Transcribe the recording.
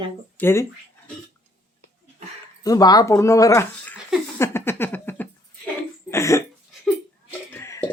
ఏది? నువ్వు బాగా పొడున్నావు కదా.